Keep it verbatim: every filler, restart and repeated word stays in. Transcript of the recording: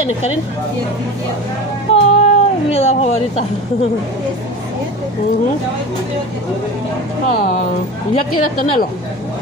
¿Tienes, Karina? Ay, mi edad favorita. diecisiete. Uh-huh. Ah, ¿ya quieres tenerlo?